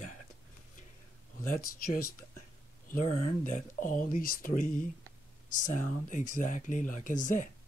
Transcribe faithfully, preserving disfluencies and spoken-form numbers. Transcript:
That. Let's just learn that all these three sound exactly like a Z.